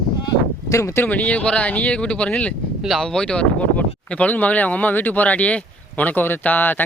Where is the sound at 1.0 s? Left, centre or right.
Left.